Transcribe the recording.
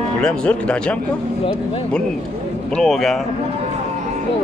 Bular ham zo'r-ku, dajam-ku. Buni olgan.